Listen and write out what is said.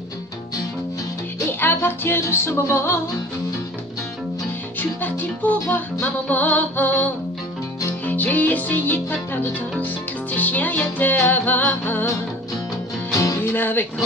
Et à partir de ce moment, je suis parti pour voir ma maman. J'ai essayé de pas perdre de temps, ce Christ chien y était avant. Il avait.